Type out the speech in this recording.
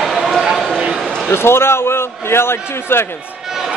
Just hold out, Will. You got like 2 seconds.